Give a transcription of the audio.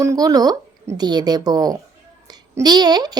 গুলো দিয়ে দেব। দিয়ে।